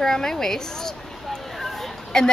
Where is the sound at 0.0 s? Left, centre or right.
Centre.